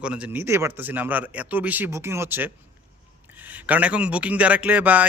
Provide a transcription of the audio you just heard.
করেন যে নিতেই পারতেছি না আমরা, আর এত বেশি বুকিং হচ্ছে, কারণ এখন বুকিং দিয়ে রাখলে বা।